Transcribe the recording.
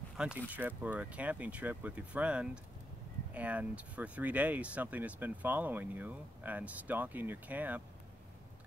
Hunting trip or a camping trip with your friend, and for 3 days something has been following you and stalking your camp.